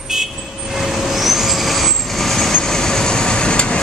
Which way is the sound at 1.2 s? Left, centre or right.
Centre.